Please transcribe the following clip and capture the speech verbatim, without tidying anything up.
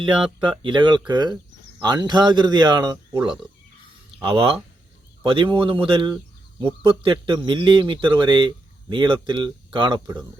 ഇല്ലാത്ത ഇലകൾക്ക് അണ്ഡാകൃതിയാണ് ഉള്ളത്. അവ പതിമൂന്ന് മുതൽ മുപ്പത്തെട്ട് മില്ലിമീറ്റർ വരെ നീളത്തിൽ കാണപ്പെടുന്നു.